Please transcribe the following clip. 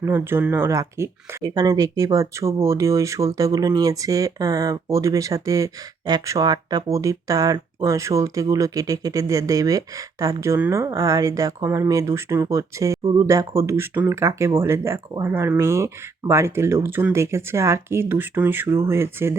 জন্য রাখি। এখানে দেখতেই পাচ্ছ বৌদি ওই সলতেগুলো নিয়েছে, প্রদীপের সাথে 108টা প্রদীপ তার সলতেগুলো কেটে কেটে দেবে তার জন্য। আর দেখো আমার মেয়ে দুষ্টুমি করছে, শুধু দেখো দুষ্টুমি কাকে বলে। দেখো আমার মেয়ে বাড়িতে লোকজন দেখেছে আর কি দুষ্টুমি শুরু হয়েছে।